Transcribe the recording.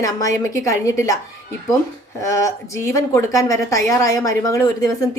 അമ്മായിയമ്മയ്ക്ക് കഴിഞ്ഞിട്ടില്ല. ഇപ്പം ജീവൻ കൊടുക്കാൻ വരെ തയ്യാറായ മരുമകൾ ഒരു ദിവസം.